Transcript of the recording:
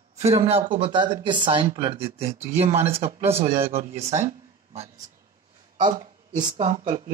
फिर हमने आपको बताया था कि साइन पलट देते हैं तो ये माइनस का प्लस हो जाएगा और ये साइन माइनस का। अब इसका हम कैलकुलेट।